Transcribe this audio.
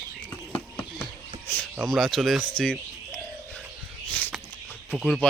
আমরা চলে এসেছি পুকুর পাড়।